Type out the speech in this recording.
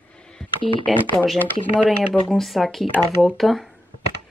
E então, gente, ignorem a bagunça aqui à volta.